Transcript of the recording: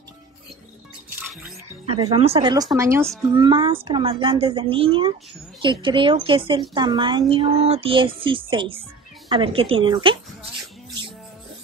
A ver, vamos a ver los tamaños más, pero más grandes de niña, que creo que es el tamaño 16. A ver qué tienen, ¿ok?